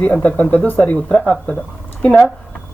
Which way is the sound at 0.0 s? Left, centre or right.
Centre.